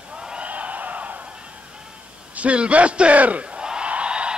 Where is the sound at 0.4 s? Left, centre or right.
Right.